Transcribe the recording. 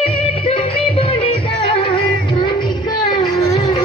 তুমি বলে দাও আমি কার।